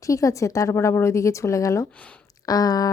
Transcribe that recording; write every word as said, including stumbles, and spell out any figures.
ঠিক আছে, তারপর আবার ওইদিকে চলে গেল। আর।